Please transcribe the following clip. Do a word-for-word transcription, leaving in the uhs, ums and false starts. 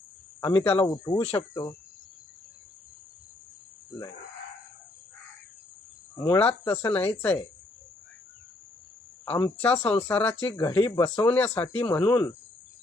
आम्ही त्याला उठवू शकतो? नाही. मुळात तसं नाहीच आहे. आमच्या संसाराची घडी बसवण्यासाठी म्हणून.